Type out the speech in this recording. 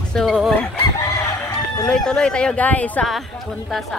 So, tuloy-tuloy tayo guys sa punta sa